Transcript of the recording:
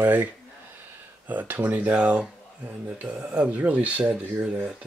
Away, Tony Dow, and I was really sad to hear that.